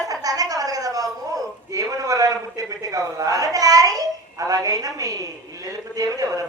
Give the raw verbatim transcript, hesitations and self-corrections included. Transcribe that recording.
సంతానం కావాలి కదా బాబు. దేవుని వరాలు పుట్టే బిడ్డ కావాలా? అవును తలారి. అలాగైనా మీ ఇల్లెలుపు దేవుడు ఎవరు?